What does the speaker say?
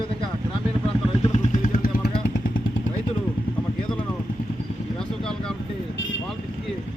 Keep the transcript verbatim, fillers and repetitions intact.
విధంగా గ్రామీణ ప్రాంత రైతులకు తెలియజేయడం ఏమనగా, రైతులు తమ గేదెలను ఈ వేసవికాలం కాబట్టి పాలు పితికి.